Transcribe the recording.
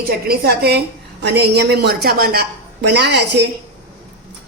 ચટણી સાથે. અને અહીંયા મેં મરચાં બનાવ્યા છે.